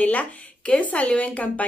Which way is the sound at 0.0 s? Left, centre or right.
Left.